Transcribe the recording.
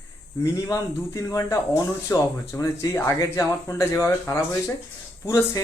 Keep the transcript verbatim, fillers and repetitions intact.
Minimum দু তিন ঘন্টা অন হচ্ছে, অফ হচ্ছে। মানে যেই আগের যে আমার ফোনটা যেভাবে খারাপ হয়েছে, পুরো সেম।